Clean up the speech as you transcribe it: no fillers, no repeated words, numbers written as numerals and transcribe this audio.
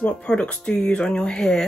What products do you use on your hair?